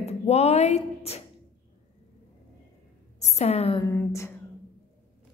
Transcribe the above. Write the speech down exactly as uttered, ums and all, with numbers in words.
White sand.